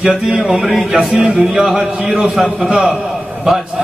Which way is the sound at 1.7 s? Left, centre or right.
Centre.